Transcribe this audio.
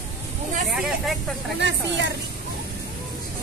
Una silla rico.